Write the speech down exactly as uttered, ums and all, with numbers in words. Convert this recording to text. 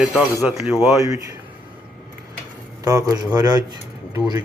Не так затлівають. Також горять дуже.